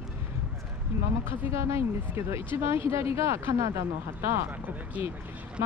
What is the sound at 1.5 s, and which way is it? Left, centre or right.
Speech, right.